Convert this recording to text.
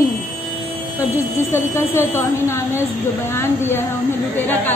पर जिस तरीका से तौहीन आमेज़ जो बयान दिया है, उन्हें लुटेरा।